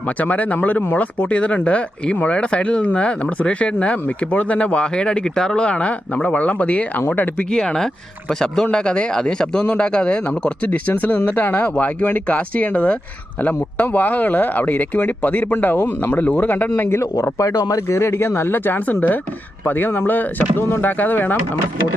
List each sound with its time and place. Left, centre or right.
0.2 s speech: left
7.5 s speech: centre
10.7 s speech: left
16.2 s speech: left
17.3 s speech: left